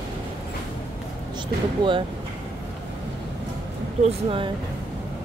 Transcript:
Что такое? Кто знает.